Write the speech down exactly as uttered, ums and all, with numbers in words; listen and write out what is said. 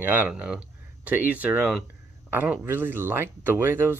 I don't know. To each their own. I don't really like the way those